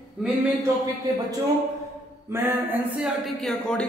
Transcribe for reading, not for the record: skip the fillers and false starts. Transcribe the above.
Main main topic के बच्चों, मैं एनसीईआरटी के अकॉर्डिंग।